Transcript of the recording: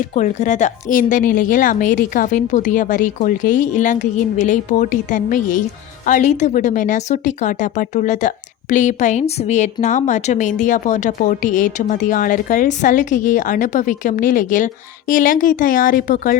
எதிர்கொள்கிறது. இந்த நிலையில் அமெரிக்காவின் புதிய வரி கொள்கை இலங்கையின் விலை போட்டித்தன்மையை அழித்துவிடும் என சுட்டிக்காட்டப்பட்டுள்ளது. பிலிப்பைன்ஸ், வியட்நாம் மற்றும் இந்தியா போன்ற போட்டி ஏற்றுமதியாளர்கள் சலுகையை அனுபவிக்கும் நிலையில் இலங்கை தயாரிப்புகள்